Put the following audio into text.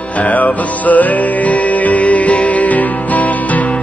Have a say.